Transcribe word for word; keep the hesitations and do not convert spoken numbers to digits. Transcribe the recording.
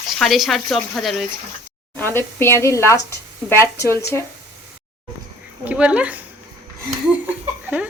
সাড়ে ষাট চপ ভাজা রয়েছে। আমাদের পেঁয়াজির লাস্ট ব্যাচ চলছে। কি বললে?